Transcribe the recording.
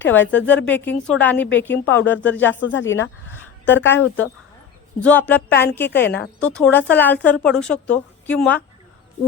ठेवायचं. जर baking soda आणि बेकिंग पावडर जर जास्त झाली ना तर काय होतं, जो आपला पॅनकेक आहे ना तो थोडासा लालसर पडू शकतो किंवा.